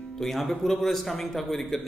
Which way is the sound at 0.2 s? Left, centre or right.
Centre.